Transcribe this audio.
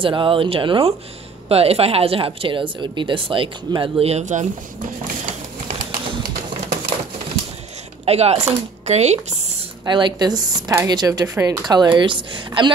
At all in general, but if I had to have potatoes, it would be this like medley of them. I got some grapes. I like this package of different colors. I'm